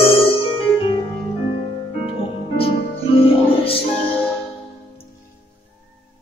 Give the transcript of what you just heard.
Don't.